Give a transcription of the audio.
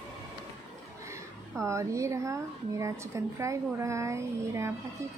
और ये रहा मेरा चिकन फ्राई हो रहा है, ये रहा बाकी।